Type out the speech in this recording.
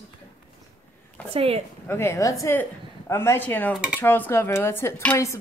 Say it. Okay, let's hit on my channel, Charles Glover. Let's hit 20.